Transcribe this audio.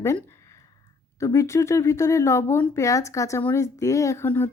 তো বিটরুটের ভিতরে লবণ, পেঁয়াজ, কাঁচামরিচ দিয়ে এখন।